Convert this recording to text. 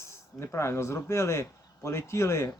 Неправильно зробили, полетіли.